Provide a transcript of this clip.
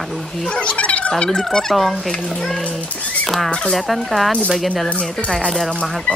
Maruhi. Lalu dipotong kayak gini nih. Nah, kelihatan kan di bagian dalamnya itu kayak ada remahan.